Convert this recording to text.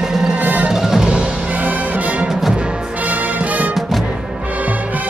(no speech)